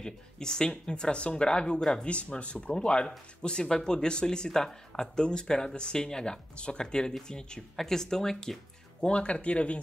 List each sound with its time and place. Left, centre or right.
0.0 s speech: centre
2.0 s speech: left